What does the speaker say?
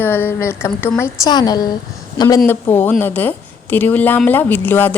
Welcome to my channel. നമ്മളിന്ന് പോകുന്നത് തിരുവില്വാമല.